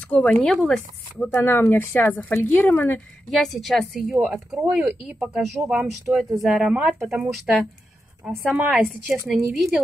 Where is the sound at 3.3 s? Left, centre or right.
Centre.